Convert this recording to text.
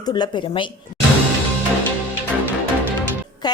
பெருமை.